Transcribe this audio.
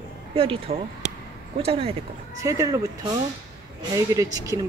특별히 더 꽂아놔야 될 것 같아요. 새들로부터 다육이를 지키는.